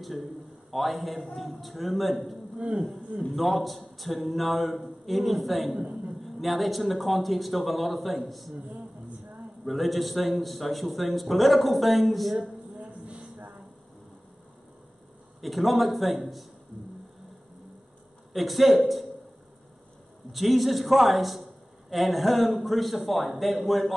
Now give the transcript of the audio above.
To, I have determined not to know anything. Now that's in the context of a lot of things. Yeah, that's right. Religious things, social things, political things. Yep. Yes, that's right. Economic things. Except Jesus Christ and Him crucified. That word